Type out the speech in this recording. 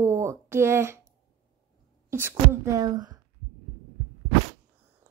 Que é escudo dela.